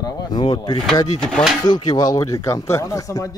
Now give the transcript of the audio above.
Ну вот, переходите по ссылке, Володя, контакт.